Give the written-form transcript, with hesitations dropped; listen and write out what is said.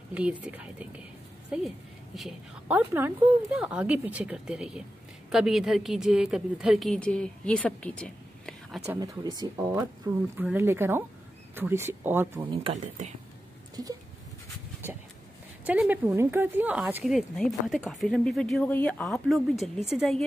Leaves दिखाई देंगे, सही है ये। और प्लांट को ना आगे पीछे करते रहिए, कभी इधर कीजिए कभी उधर कीजिए, ये सब कीजिए। अच्छा, मैं थोड़ी सी और प्रूनर लेकर आऊँ, थोड़ी सी और प्रूनिंग कर लेते हैं, ठीक है। चलें मैं प्रूनिंग करती हूँ। आज के लिए इतना ही बहुत है, काफ़ी लंबी वीडियो हो गई है। आप लोग भी जल्दी से जाइए।